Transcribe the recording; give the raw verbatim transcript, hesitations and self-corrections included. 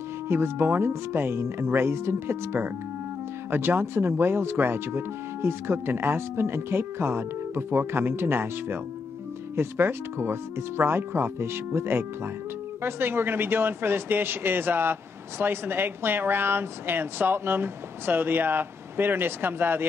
He was born in Spain and raised in Pittsburgh. A Johnson and Wales graduate, he's cooked in Aspen and Cape Cod before coming to Nashville. His first course is fried crawfish with eggplant. First thing we're gonna be doing for this dish is uh, slicing the eggplant rounds and salting them so the uh, bitterness comes out of the